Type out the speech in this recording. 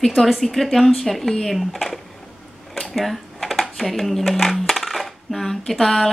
Victoria's Secret yang share in ya, share in gini. Nah, kita